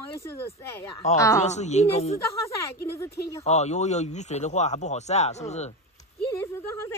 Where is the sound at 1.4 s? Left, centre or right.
Left.